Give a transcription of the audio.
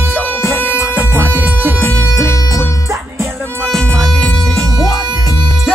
Yo, Kenny man the body thing. Link with Daniel man the thing. What?